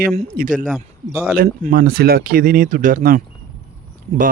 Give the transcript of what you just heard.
ഇതെല്ലാം ബാലൻ മനസ്സിലാക്കിയതിനെ തുടർന്ന്.